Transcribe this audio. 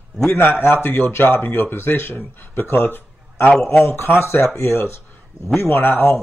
We're not after your job and your position because our own concept is we want our own.